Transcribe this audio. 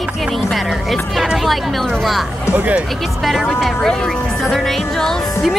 Keep getting better. It's kind of like Miller Lite. Okay. It gets better with every drink. Southern Angels. You